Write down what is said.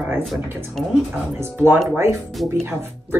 When he gets home. His blonde wife will have